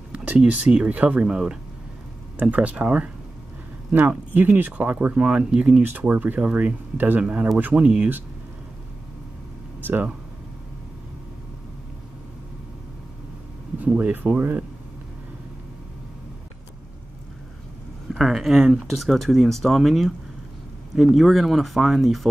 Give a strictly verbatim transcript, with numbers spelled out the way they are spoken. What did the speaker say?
Until you see recovery mode. Then press power. Now, you can use ClockworkMod, you can use TWRP recovery, it doesn't matter which one you use. So, wait for it. Alright, and just go to the install menu, and you are gonna wanna find the folder.